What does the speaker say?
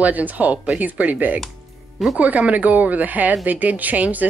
Legends Hulk, but he's pretty big. Real quick, I'm going to go over the head. They did change the